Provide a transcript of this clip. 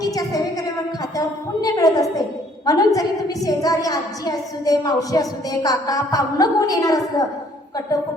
तिच्या सेवेकरीवर खात्यावर पुण्य मिळत असते. म्हणून जरी तुम्ही शेजारी आजी असू दे, मावशी असू दे, काका, पाहुणं कोण येणार असलं कट.